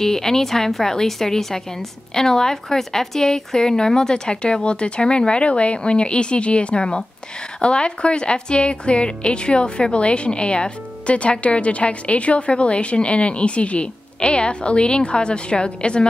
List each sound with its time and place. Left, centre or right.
0.0 s a woman's voice: centre